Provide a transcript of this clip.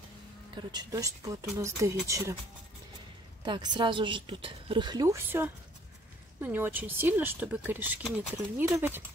Короче, дождь будет у нас до вечера. Так, сразу же тут рыхлю все. Ну, не очень сильно, чтобы корешки не травмировать.